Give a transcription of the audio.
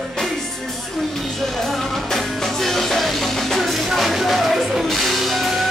Pieces squeezing,